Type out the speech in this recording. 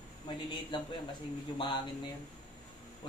Maliliit lang po yan kasi medyo mahangin ngayon.